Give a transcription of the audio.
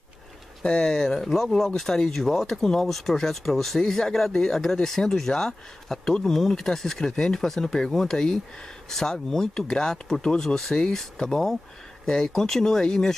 Logo, logo estarei de volta com novos projetos para vocês e agradecendo já a todo mundo que está se inscrevendo e fazendo pergunta aí, sabe? Muito grato por todos vocês, tá bom? E continue aí me